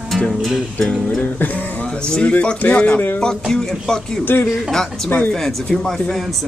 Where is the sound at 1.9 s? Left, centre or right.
Centre.